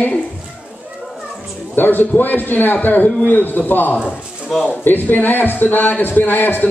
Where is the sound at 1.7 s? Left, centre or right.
Left.